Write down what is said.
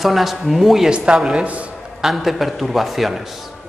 Zonas muy estables ante perturbaciones.